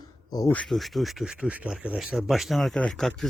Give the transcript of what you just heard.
O uçtu uçtu uçtu uçtu uçtu arkadaşlar. Baştan arkadaş kalktı.